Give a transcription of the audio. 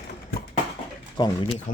กล่องอยู่นี่เขา